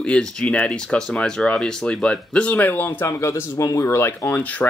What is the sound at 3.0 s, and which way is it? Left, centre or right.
Speech, left.